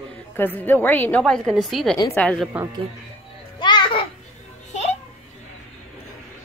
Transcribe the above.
Because don't worry, nobody's going to see the inside of the pumpkin.